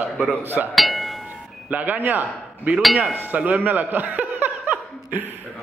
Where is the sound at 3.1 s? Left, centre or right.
Right.